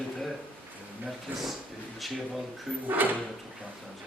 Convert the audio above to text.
De merkez ilçeye bağlı köy muhtarlarıyla toplantılarımızı.